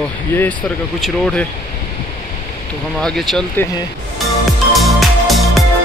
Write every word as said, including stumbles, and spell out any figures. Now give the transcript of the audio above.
ये इस तरह का कुछ रोड है, तो हम आगे चलते हैं।